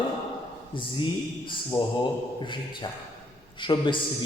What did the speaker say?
Зі свого життя, щоби світ.